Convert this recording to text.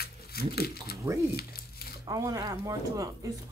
You did great. I want to add more to it. It's